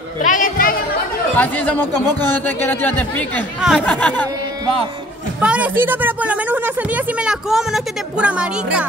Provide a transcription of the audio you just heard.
Trague, trague. Así somos con boca donde te quieras tirarte pique. Va. Pobrecito, pero por lo menos una sandía sí me la como, no es que te pura marica.